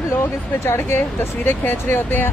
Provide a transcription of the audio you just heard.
लोग इस पे चढ़ के तस्वीरें खींच रहे होते हैं।